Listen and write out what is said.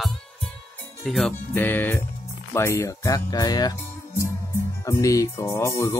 Thích hợp để bày ở các cái âm ly có gồi gỗ.